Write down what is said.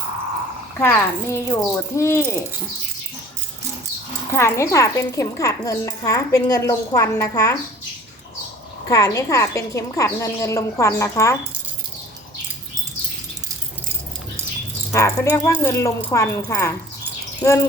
ค่ะมีอยู่ที่ ค่ะนี่ค่ะเป็นเข็มขัดเงินนะคะ เป็นเงินลมควันนะคะ ค่ะนี่ค่ะ เป็นเข็มขัดเงินเงินลมควันนะคะ ค่ะเขาเรียกว่าเงินลมควันค่ะ เงิน